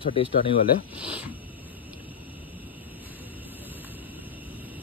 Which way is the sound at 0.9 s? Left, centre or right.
Centre.